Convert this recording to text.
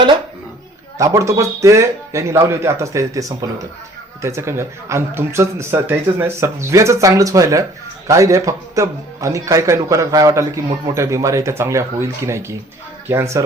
झालं ताबडतोबच ते यांनी लावले होते, आताच ते ते संपलं होतं, त्याचं कमी झालं. आणि तुमचंच त्याचंच नाही, सर्वांचं चांगलंच व्हायला काय नाही फक्त. आणि काय काय लोकांना काय वाटायला की मोठमोठ्या बिमाऱ्या त्या चांगल्या होईल की नाही, की कॅन्सर.